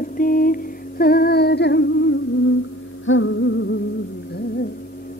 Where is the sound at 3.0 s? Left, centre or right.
Left.